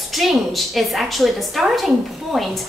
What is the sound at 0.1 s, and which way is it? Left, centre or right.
A woman's voice, centre.